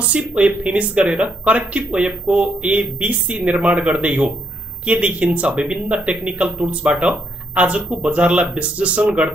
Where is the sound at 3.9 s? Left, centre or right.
Centre.